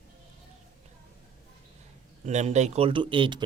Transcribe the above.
Lambda equal to 8।